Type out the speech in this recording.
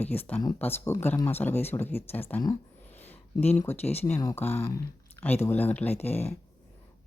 ఉడికిస్తాను. పసుపు, గరం మసాలా వేసి ఉడికిచ్చేస్తాను. దీనికి వచ్చేసి నేను ఒక 5 ఉల్లగడ్డలు అయితే.